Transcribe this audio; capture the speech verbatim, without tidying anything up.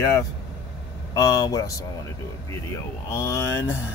Um, what else do I want to do a video on?